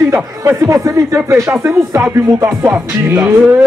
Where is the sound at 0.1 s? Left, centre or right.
Right.